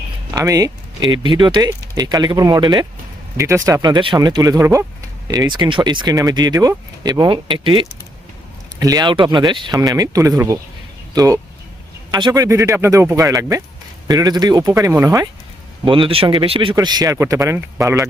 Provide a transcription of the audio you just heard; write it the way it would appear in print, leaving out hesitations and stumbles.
আমি এই ভিডিওতে এই কালিকাপুর মডেলের ডিটেলসটা আপনাদের সামনে তুলে ধরবো, এই স্ক্রিনে আমি দিয়ে দেবো এবং একটি লেআউটও আপনাদের সামনে আমি তুলে ধরবো। তো আশা করি ভিডিওটি আপনাদের উপকারে লাগবে। ভিডিওটি যদি উপকারী মনে হয় বন্ধুদের সঙ্গে বেশি বেশি করে শেয়ার করতে পারেন, ভালো লাগলে।